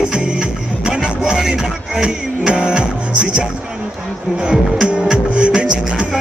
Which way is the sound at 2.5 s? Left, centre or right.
Right.